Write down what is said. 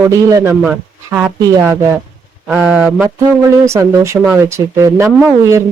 நொடியில நம்ம ஹாப்பியாக மற்றவங்களையும் சந்தோஷமா வச்சுட்டு நம்ம உயர்ந்து.